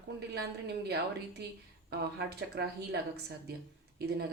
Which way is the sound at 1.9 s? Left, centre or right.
Right.